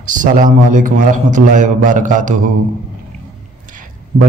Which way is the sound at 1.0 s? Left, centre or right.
Right.